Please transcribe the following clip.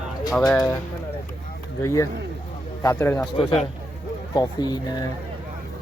હવે જોઈએ, રાત્રે નાસ્તો છે, કોફી ને.